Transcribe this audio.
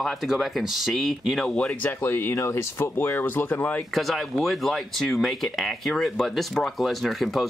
I'll have to go back and see, you know, what exactly, you know, his footwear was looking like, because I would like to make it accurate, but this Brock Lesnar can pose